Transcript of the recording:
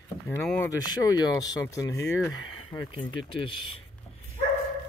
And I wanted to show y'all something here. I can get this.